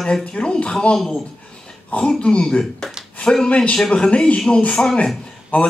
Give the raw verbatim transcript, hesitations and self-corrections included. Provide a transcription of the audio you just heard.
Heeft hij rondgewandeld, goeddoende. Veel mensen hebben genezing ontvangen. Maar wat